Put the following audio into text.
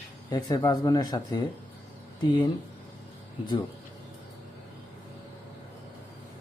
এক্সের 5 গুণের সাথে 3 যোগ।